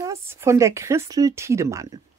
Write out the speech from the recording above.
Von der Christel Tiedemann.